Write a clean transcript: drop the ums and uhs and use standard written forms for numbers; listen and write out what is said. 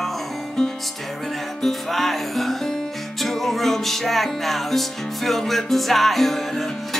Staring at the fire. Two-room shack now is filled with desire, and a